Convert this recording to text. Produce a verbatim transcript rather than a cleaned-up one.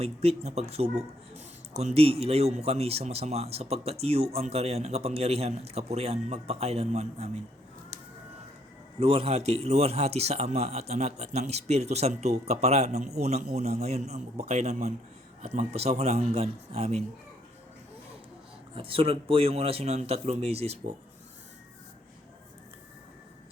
Mahigpit na pagsubok, kundi ilayo mo kami sa masama, sapagkat iyo ang kaharian, ang kapangyarihan at kapurian magpakailanman. Amen. Luwalhati, luwalhati sa Ama at Anak at ng Espiritu Santo, kapara ng unang-una, ngayon ang magpakailanman at magpasawalang hanggan. Amen. At sunod po yung orasyon ng tatlong beses po.